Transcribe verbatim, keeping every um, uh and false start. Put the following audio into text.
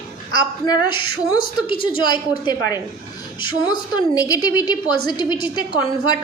আপনারা সমস্ত কিছু জয় করতে পারেন, সমস্ত নেগেটিভিটি পজিটিভিটিতে কনভার্ট।